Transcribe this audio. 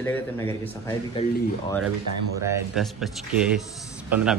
चले गए थे, हमने घर की सफाई भी कर ली और अभी टाइम हो रहा है 10:15।